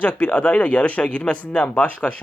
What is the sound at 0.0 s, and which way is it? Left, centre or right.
Speech, left.